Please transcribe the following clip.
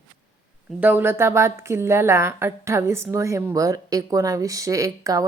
दौलताबाद किल्ल्याला 28 नोव्हेंबर 1951.